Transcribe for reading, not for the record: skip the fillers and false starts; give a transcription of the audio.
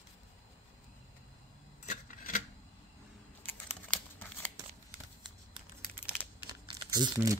These mini